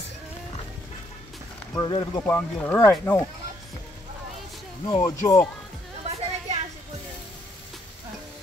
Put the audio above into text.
We're ready to go on grill right now. No joke.